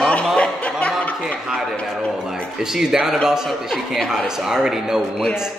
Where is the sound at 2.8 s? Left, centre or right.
Centre.